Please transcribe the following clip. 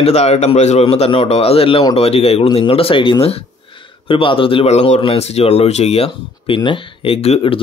അതിന്റെ താഴെ ടെമ്പറേച്ചർ വരുമ്പോൾ തന്നെ അതെല്ലാം ഓട്ടോമാറ്റിക് ആയിക്കോളും. നിങ്ങളുടെ സൈഡിൽ നിന്ന് ഒരു പാത്രത്തിൽ വെള്ളം കോരുന്നതനുസരിച്ച് വെള്ളം ഒഴിച്ച് വയ്ക്കുക. പിന്നെ എഗ്ഗ് എടുത്ത്.